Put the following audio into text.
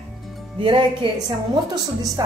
Direi che siamo molto soddisfatti.